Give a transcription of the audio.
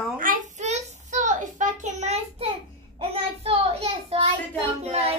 I first thought if I can minus 10, and I thought yes, so I did Sit down, Dad.